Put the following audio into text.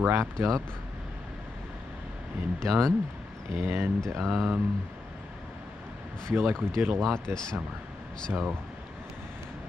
Wrapped up and done, and I feel like we did a lot this summer. So.